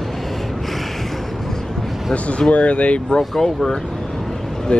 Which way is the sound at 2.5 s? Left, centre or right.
Left.